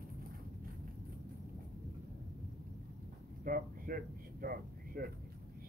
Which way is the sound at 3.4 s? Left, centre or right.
Right.